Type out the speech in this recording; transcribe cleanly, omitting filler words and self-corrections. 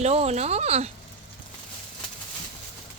โลเนาะ